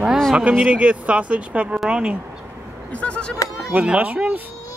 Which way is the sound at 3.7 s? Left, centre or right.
Right.